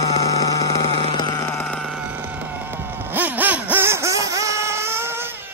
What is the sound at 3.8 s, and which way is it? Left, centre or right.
Music, right.